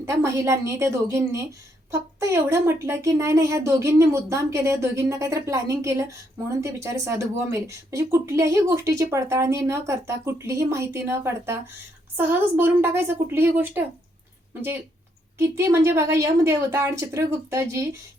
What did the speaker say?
त्या महिलांनी, त्या दोघींनी फक्त एवढं म्हटलं की नाही नाही, ह्या दोघींनी मुद्दाम केले, दोघींना काहीतरी प्लॅनिंग केलं म्हणून ते बिचारे साधुबुवा मेले. म्हणजे कुठल्याही गोष्टीची पडताळणी न करता, कुठलीही माहिती न करता सहजच बोलून टाकायचं कुठलीही गोष्ट. म्हणजे किती, म्हणजे बघा, यमदेवता आणि चित्रगुप्तजी.